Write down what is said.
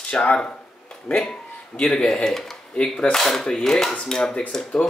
4 में गिर गए हैं। एक प्रेस करें तो ये इसमें आप देख सकते हो।